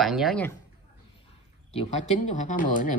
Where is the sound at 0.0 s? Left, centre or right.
Centre.